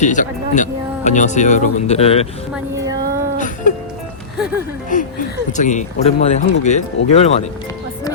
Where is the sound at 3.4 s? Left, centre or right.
Left.